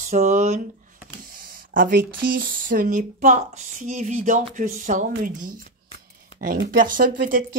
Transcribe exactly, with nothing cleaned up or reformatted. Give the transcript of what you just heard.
Avec qui ce n'est pas si évident que ça, on me dit. Une personne peut-être qui